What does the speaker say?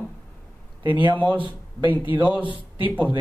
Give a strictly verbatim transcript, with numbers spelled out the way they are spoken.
Teníamos veintidós tipos de